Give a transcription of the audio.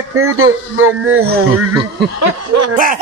Puta na mo, hayop.